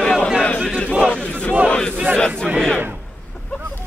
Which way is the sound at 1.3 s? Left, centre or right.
Left.